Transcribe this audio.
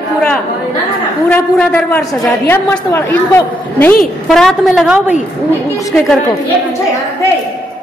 पूरा पूरा पूरा दरबार सजा दिया मस्त वाला। इनको नहीं परात में लगाओ भाई उसके कर को।